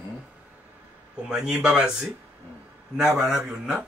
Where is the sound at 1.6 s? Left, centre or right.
Centre.